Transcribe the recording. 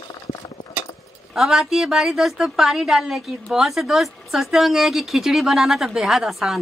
अब आती है बारी दोस्तों पानी डालने की। बहुत से दोस्त सोचते होंगे कि खिचड़ी बनाना तो बेहद आसान।